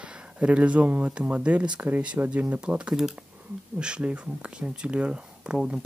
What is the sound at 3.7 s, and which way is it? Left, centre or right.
Speech, centre.